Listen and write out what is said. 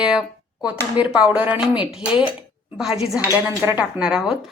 कोथिंबीर पावडर आणि मीठ हे भाजी झाल्यानंतर टाकणार आहोत.